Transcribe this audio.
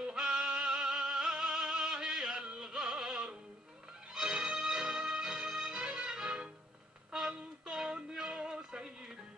ها هي الغار. أنطونيو سيدي.